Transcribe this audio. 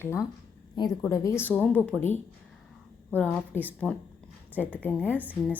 இது கூடவே சோம்பு பொடி ஒரு 1/2 டீஸ்பூன் சேர்த்துக்கோங்க. சின்ன.